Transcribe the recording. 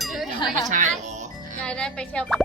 ไม่ใช่อ๋อ ยายได้ไปเที่ยวกับ